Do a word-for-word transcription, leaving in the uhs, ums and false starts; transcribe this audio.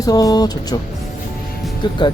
저쪽 끝까지.